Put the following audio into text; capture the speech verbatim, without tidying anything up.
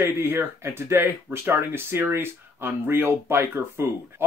J D here, and today we're starting a series on real biker food.